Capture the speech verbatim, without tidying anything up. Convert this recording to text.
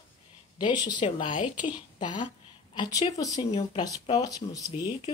Deixe o seu like, tá? Ativa o sininho para os próximos vídeos.